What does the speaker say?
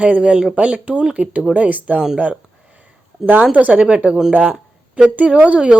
15,000 రూపాయల tool kit కూడా ఇస్తూ ఉన్నారు. దాంతో సరిపెట్టకుండా ప్రతిరోజు.